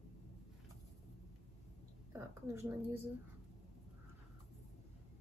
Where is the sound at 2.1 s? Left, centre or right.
Centre.